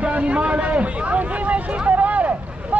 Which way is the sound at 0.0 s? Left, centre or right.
Right.